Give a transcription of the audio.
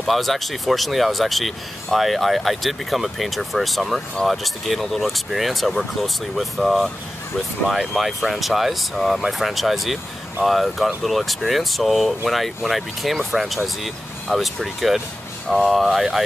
I was actually, fortunately, I did become a painter for a summer, just to gain a little experience. I worked closely with my franchise, my franchisee, got a little experience. So when I became a franchisee, I was pretty good. I